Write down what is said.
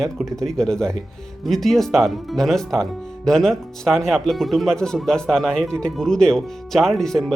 कुठेतरी गरज आहे. द्वितीय स्थान धनस्थान. धनस्थान हे आपलं कुटुंबाचं सुद्धा स्थान आहे. तिथे गुरुदेव 4 डिसेंबर.